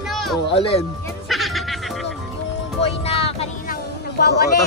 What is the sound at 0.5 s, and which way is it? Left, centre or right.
Speech, centre.